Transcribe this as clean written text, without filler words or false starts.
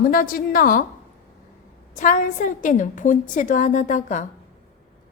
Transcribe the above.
아무나 짓나? 잘 살 때는 본체도 안 하다가.